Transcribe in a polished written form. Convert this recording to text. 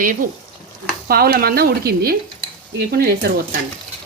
రేపు పావుల మందం ఉడికింది. ఇప్పుడు నేను ఎసరు పోతాను.